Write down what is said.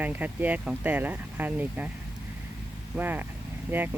การคัดแยกของแต่ละพันธุ์อีกนะ ว่าแยก